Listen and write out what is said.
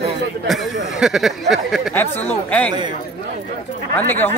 Absolute. Hey, my nigga.